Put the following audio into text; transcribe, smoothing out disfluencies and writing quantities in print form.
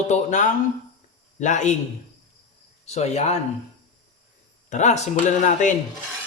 Luto ng laing. So ayan. Tara, simulan na natin.